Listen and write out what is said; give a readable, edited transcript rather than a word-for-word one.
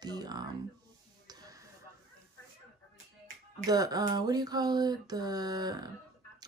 The what do you call it? The